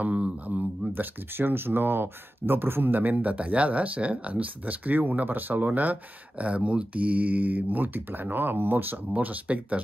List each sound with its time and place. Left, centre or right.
0.0 s speech: right
0.9 s speech: right
5.7 s speech: right
9.1 s speech: right